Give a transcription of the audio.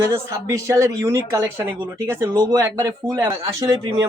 2026 সালের unique collection এগুলো, ঠিক আছে? লোগো একবারে ফুল, আসলে প্রিমিয়াম।